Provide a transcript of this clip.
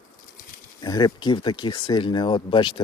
Грибків таких сильних. От бачите.